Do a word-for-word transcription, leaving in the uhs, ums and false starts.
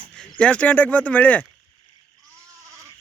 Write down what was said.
ಎಷ್ಟು ಗಂಟೆಗೆ ಬಂತು ಮಳೆ?